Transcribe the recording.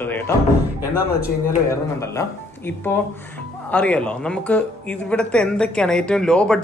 കേട്ടോ. എന്താണെന്ന് വെച്ച് കഴിഞ്ഞാൽ വേറെ ഒന്നുമല്ല, ഇപ്പോൾ അറിയാലോ നമുക്ക് ഇവിടുത്തെ എന്തൊക്കെയാണ് ഏറ്റവും ലോ.